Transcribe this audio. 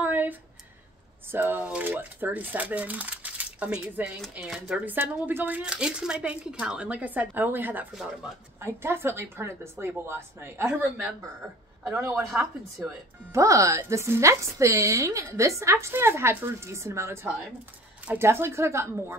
So 37, amazing. And 37 will be going into my bank account. And like I said, I only had that for about a month. I definitely printed this label last night. I remember. I don't know what happened to it. But this next thing, this actually I've had for a decent amount of time. I definitely could have gotten more.